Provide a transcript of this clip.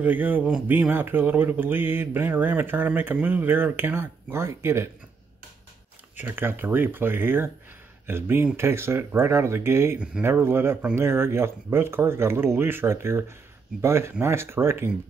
They go, Beam out to a little bit of a lead. Bananarama trying to make a move there, but cannot quite get it. Check out the replay here as Beam takes it right out of the gate and never let up from there. Both cars got a little loose right there. But nice correcting.